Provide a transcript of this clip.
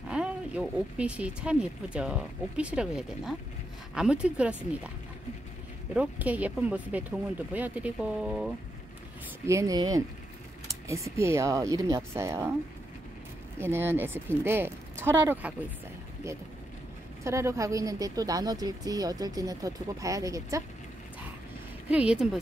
아, 요 옥빛이 참 예쁘죠. 옥빛이라고 해야 되나? 아무튼 그렇습니다. 이렇게 예쁜 모습의 동훈도 보여드리고, 얘는 SP예요. 이름이 없어요. 얘는 SP인데 철화로 가고 있어요. 얘도 철화로 가고 있는데 또 나눠질지 어쩔지는 더 두고 봐야 되겠죠? 자, 그리고 얘 좀 보세요.